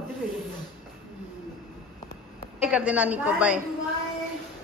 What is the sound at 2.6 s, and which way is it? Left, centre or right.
A woman's voice, centre.